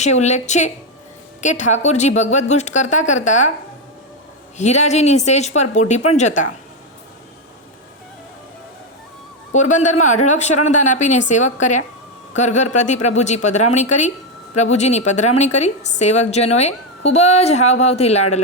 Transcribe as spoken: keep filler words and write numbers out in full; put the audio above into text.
ઉલ્લેખ છે કે ઠાકોરજી ભગવદ્ ગોષ્ઠ કરતાં કરતાં હીરાજીની સેજ પર પોઢી પણ જતા. પોરબંદરમાં અઢળક શરણદાન આપીને સેવક કર્યા. ઘર ઘર પ્રતિ પ્રભુજી પધરામણી કરી, પ્રભુજીની પધરામણી કરી. સેવકજનોએ ખૂબ જ હાવભાવથી લાડ.